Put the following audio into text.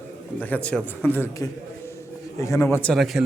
দেখাচ্ছি আপনাদেরকে, এখানে বাচ্চারা খেলে।